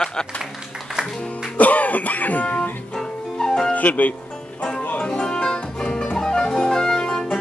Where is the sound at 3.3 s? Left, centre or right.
Centre.